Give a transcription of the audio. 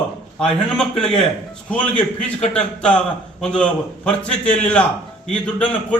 ಆ ಹೆಣ್ಣುಮಕ್ಕಳಿಗೆ ಸ್ಕೂಲ್ಗೆ ಫೀಸ್ ಕಟ್ಟಂತ ಒಂದು ಪರಿಸ್ಥಿತಿಯಲ್ಲಿಲ್ಲ. ಈ ದುಡ್ಡನ್ನು ಕೊಡಿ.